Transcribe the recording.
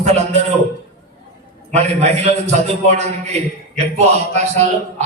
అందరూ మరి మహిళలు చదువుకోవడానికి ఎక్కువ అవకాశాలు.